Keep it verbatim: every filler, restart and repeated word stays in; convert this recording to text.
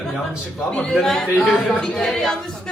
Yanlışlıkla ama bilerek değil. Bir kere yanlışlıkla.